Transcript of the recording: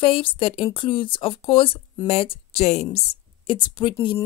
Faves that includes, of course, Matt James. It's Britney.